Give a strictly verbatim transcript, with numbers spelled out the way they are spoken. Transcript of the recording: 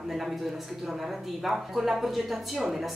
Nell'ambito della scrittura narrativa, con la progettazione e la